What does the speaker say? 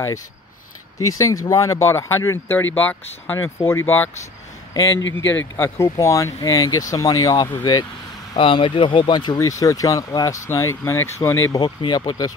Guys, these things run about 130 bucks, 140 bucks, and you can get a coupon and get some money off of it. I did a whole bunch of research on it last night. My next door neighbor hooked me up with this.